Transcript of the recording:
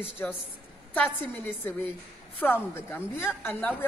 It's just 30 minutes away from the Gambia, and now we